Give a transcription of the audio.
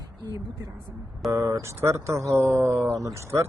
І бути разом. 4.04.